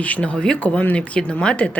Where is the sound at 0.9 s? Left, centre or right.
Centre.